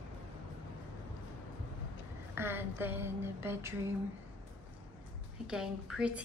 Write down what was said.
And then the bedroom, again, pretty.